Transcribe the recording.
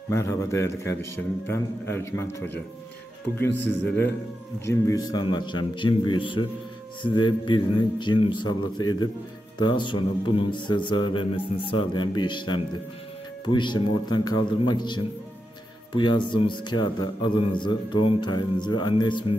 Merhaba değerli kardeşlerim, ben Ercüment Hoca. Bugün sizlere cin büyüsünü anlatacağım. Cin büyüsü size birini cin musallatı edip daha sonra bunun size zarar vermesini sağlayan bir işlemdir. Bu işlemi ortadan kaldırmak için bu yazdığımız kağıda adınızı, doğum tarihinizi ve anne isminizi